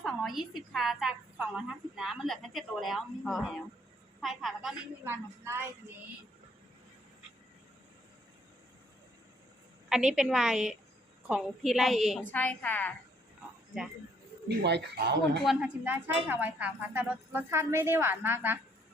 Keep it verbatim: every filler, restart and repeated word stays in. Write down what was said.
สองร้อยยี่สิบค่ะ จากสองร้อยห้าสิบนะ มันเหลือแค่เจ็ดโลแล้วไม่มีแล้ว ใช่ค่ะ แล้วก็นี่มีวานของที่ไร่ตัวนี้ อันนี้เป็นไวน์ของที่ไร่เอง ใช่ค่ะ อ๋อจ้ะ นี่ไวน์ขาวนะ กวนๆค่ะชิมได้ใช่ค่ะไวน์ขาวค่ะ แต่รสรสชาติไม่ได้หวานมากนะ